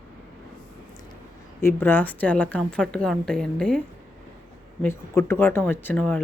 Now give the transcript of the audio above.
ఈ బ్రాస్ చాలా కంఫర్ట్గా ఉంటాయండి. మీకు కుట్టుకోవటం వచ్చిన వాళ్ళు.